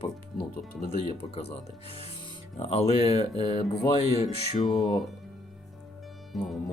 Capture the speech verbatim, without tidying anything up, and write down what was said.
Ну, тобто не дає показати. Але е, буває, що, ну,